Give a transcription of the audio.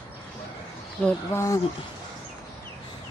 รถว่าง